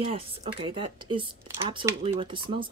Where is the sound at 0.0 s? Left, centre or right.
Centre.